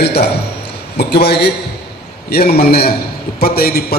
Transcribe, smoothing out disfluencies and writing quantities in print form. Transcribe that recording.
ಹೇಳ್ತಾ, ಮುಖ್ಯವಾಗಿ ಏನು ಮೊನ್ನೆ 25 20.